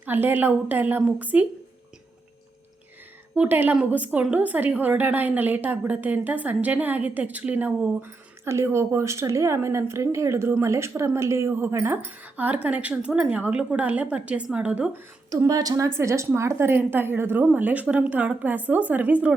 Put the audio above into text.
ಅಲ್ಲೇ ಎಲ್ಲ ಊಟ ಎಲ್ಲ ಮುಗಿಸಿ, ಊಟ ಎಲ್ಲ ಮುಗಿಸ್ಕೊಂಡು ಸರಿ ಹೊರಡೋಣ, ಇನ್ನು ಲೇಟ್ ಆಗಿಬಿಡುತ್ತೆ ಅಂತ. ಸಂಜೆನೇ ಆಗಿತ್ತು ಆ್ಯಕ್ಚುಲಿ ನಾವು ಅಲ್ಲಿ ಹೋಗೋ ಅಷ್ಟರಲ್ಲಿ. ಆಮೇಲೆ ನನ್ನ ಫ್ರೆಂಡ್ ಹೇಳಿದ್ರು, ಮಲ್ಲೇಶ್ವರಮಲ್ಲಿ ಹೋಗೋಣ, ಆರ್ ಕನೆಕ್ಷನ್ಸು ನಾನು ಯಾವಾಗಲೂ ಕೂಡ ಅಲ್ಲೇ ಪರ್ಚೇಸ್ ಮಾಡೋದು, ತುಂಬ ಚೆನ್ನಾಗಿ ಸಜೆಸ್ಟ್ ಮಾಡ್ತಾರೆ ಅಂತ ಹೇಳಿದ್ರು. Malleshwaram third cross service road.